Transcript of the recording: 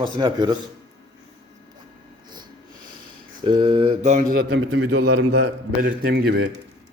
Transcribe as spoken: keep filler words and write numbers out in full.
Yapıyoruz. Ee, daha önce zaten bütün videolarımda belirttiğim gibi.